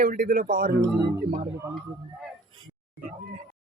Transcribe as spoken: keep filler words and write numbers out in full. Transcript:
উল্টে দিল power music মারবে।